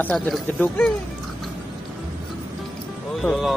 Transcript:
Rasa jeduk-jeduk. Oh iya.